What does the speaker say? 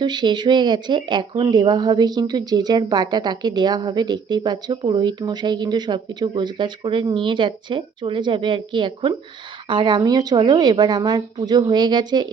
শেষ হয়ে গেছে, এখন দেওয়া হবে কিন্তু যে যার বাটা তাকে দেওয়া হবে। দেখতেই পাচ্ছ পুরোহিত মশাই কিন্তু সব কিছু গোছগাছ করে নিয়ে যাচ্ছে, চলে যাবে আর কি এখন। আর আমিও চলো এবার আমার পুজো হয়ে গেছে।